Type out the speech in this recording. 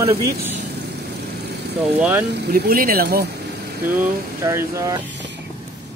One of each. So one, Puli-puli na lang mo. Two, Charizard.